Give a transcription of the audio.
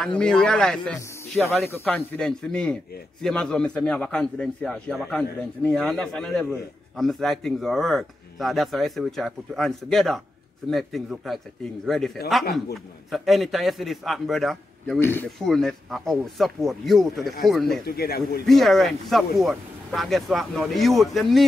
And mi realize seh she have a likkle confidence fi mi. Yeah. Same as how mi seh mi have a confidence fi her, she have a confidence fi mi. You understand the level? And it's like things will work. So that's why I say we try put our hands together to make things look like seh things ready fi happen. Good, man. So anytime you see this happen, brother, you will see the fullness of how we support you to the fullness. With parent support. But guess what now? The youth, dem need.